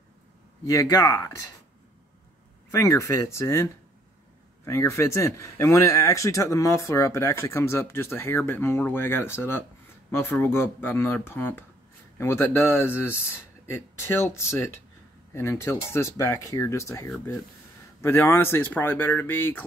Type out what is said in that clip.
You got finger fits in, finger fits in. And when it actually tuck the muffler up, it actually comes up just a hair bit more the way I got it set up. Muffler will go up about another pump. And what that does is it tilts it and then tilts this back here just a hair bit. But honestly, it's probably better to be